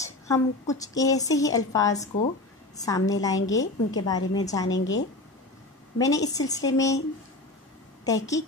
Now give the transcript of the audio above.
हम कुछ ऐसे ही अल्फाज को सामने लाएंगे, उनके बारे में जानेंगे। मैंने इस सिलसिले में तहकीक।